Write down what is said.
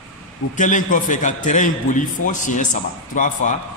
O kɛlen kɔfɛ ka tɛrɛn in boli fɔ siɲɛ saba, trois fois.